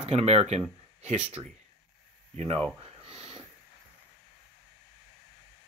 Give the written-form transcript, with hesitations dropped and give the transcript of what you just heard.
American history, you know.